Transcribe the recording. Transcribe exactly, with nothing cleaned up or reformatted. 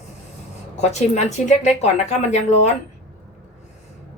ขอชิมอันชิ้นเล็กๆก่อนนะคะ มันยังร้อน